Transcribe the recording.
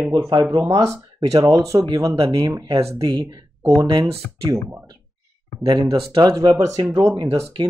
Fibromas, which are also given the name as the Koenen's tumor. Then in the Sturge-Weber syndrome, in the skin